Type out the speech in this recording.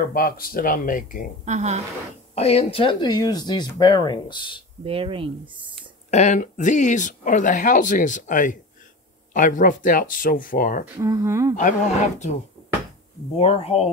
Box that I'm making. I intend to use these bearings. Bearings. And these are the housings I roughed out so far. I will have to bore holes.